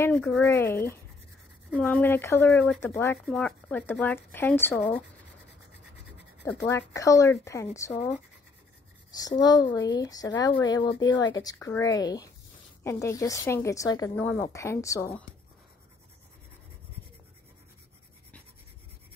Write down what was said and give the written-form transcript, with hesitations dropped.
And gray. Well, I'm gonna color it with the black pencil, the black colored pencil, slowly, so that way it will be like it's gray, and they just think it's like a normal pencil.